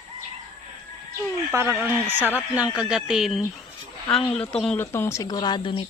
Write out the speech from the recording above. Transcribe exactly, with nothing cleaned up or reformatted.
Hmm, parang ang sarap ng kagatin. Ang lutong-lutong sigurado nito.